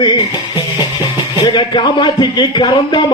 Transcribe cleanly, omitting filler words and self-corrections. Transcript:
எங்க காமாட்சிக்கு கறந்த.